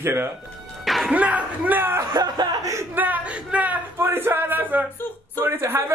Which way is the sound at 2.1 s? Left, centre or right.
Right.